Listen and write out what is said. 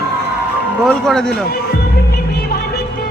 গোল করে দিল।